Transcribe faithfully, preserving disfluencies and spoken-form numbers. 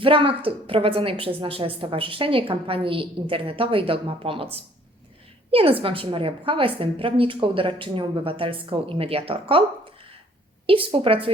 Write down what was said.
W ramach prowadzonej przez nasze stowarzyszenie kampanii internetowej Dogma Pomoc. Ja nazywam się Maria Buchała, jestem prawniczką, doradczynią obywatelską i mediatorką i współpracuję